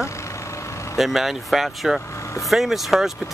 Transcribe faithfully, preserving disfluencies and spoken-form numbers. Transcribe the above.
They manufacture the famous Herr's potato.